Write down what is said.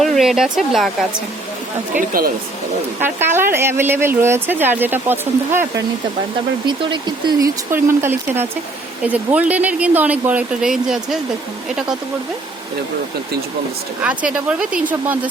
Red আছে, black আছে। ওকে, অনেক কালার আছে, কালার। আর কালার অ্যাভেলেবেল রয়েছে, যার যেটা পছন্দ হয় আপনারা নিতে পারেন। তারপর ভিতরে কিন্তু হিউজ পরিমাণ কালেকশন আছে। এই যে গোল্ডেনের কিন্তু অনেক বড় একটা রেঞ্জ আছে, দেখুন। এটা কত পড়বে? এটা পড়বে আপনার 350 টাকা। আচ্ছা, এটা পড়বে 350।